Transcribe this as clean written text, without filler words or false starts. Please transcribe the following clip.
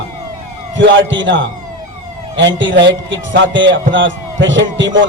ક્યુઆરટીના anti right kit સાથે આપણા special ટીમો.